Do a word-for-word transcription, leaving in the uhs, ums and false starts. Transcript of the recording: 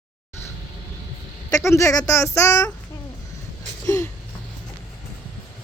태권도에 갔다 왔어? 응.